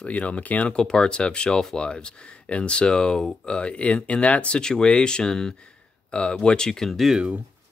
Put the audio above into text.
You know, mechanical parts have shelf lives. And so in that situation, what you can do